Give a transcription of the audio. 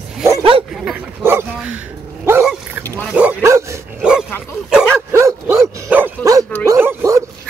I put my clothes on. You want a burrito? Tacos? Tacos and burritos?